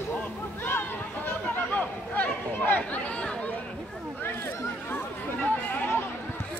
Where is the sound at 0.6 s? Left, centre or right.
Left.